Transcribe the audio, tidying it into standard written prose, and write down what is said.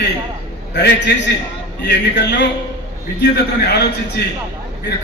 దయచేసి ఈ ఎన్నికల్లో విజ్ఞతతోని ఆలోచించి మీరు.